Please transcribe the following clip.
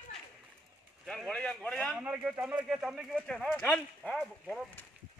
যান ঘরে যান, ঘরে যান। আপনারা কি হচ্ছে? আপনারা কি হচ্ছে? আপনি কি হচ্ছেন? হ্যাঁ যান। হ্যাঁ বড়।